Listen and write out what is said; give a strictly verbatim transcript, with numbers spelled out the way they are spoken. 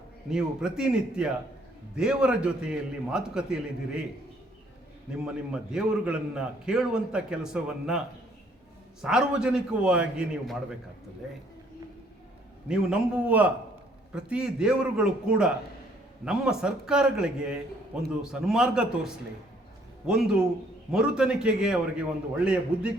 ನೀವು ಪ್ರತಿನಿತ್ಯ ದೇವರ ಜೊತೆಯಲ್ಲಿ ಮಾತುಕತೆಯಲ್ಲಿದ್ದೀರಿ. ನಿಮ್ಮ ನಿಮ್ಮ ದೇವರುಗಳನ್ನು ಕೇಳುವಂಥ ಕೆಲಸವನ್ನು ಸಾರ್ವಜನಿಕವಾಗಿ ನೀವು ಮಾಡಬೇಕಾಗ್ತದೆ. ನೀವು ನಂಬುವ ಪ್ರತಿ ದೇವರುಗಳು ಕೂಡ ನಮ್ಮ ಸರ್ಕಾರಗಳಿಗೆ ಒಂದು ಸನ್ಮಾರ್ಗ ತೋರಿಸಲಿ, ಒಂದು ಮರುತನಿಖೆಗೆ ಅವರಿಗೆ ಒಂದು ಒಳ್ಳೆಯ ಬುದ್ಧಿ.